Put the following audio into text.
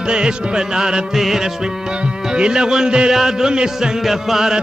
د عشق په لاره تېره شوې، ګیله غوندې رادو مې څنګه خواره.